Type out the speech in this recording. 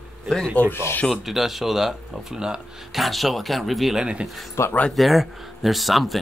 Thing. Oh shoot, did I show that? Hopefully not. Can't show, I can't reveal anything. But right there, there's something.